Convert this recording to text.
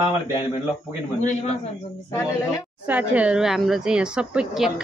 साथीहरू, हाम्रो चाहिँ यहाँ सबै केक।